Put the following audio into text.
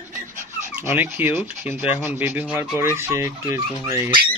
অনেক কিউট, কিন্তু এখন বেবি হওয়ার পরে সে একটু এরকম হয়ে গেছে।